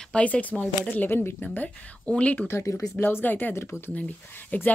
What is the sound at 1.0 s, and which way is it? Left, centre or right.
Speech, left.